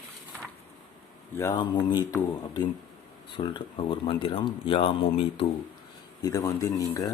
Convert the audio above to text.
யா முமீது அப்படின்னு சொல்கிற ஒரு மந்திரம், யா முமீது. இதை வந்து நீங்கள்